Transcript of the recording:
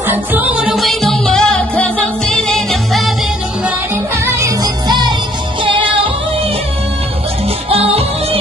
I don't wanna wait no more, 'cause I'm feeling the vibe and I'm riding high as a tide. Yeah, I want you, I want.